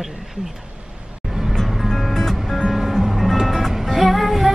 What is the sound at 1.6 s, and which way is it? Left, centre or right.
Music, centre.